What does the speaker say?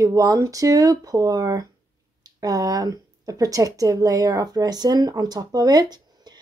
You want to pour a protective layer of resin on top of it.